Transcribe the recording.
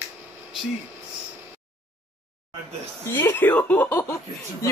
Cheats. This. You.